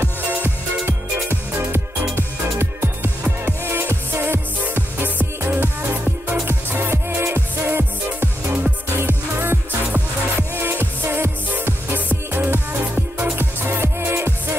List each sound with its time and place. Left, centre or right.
0.0 s music: right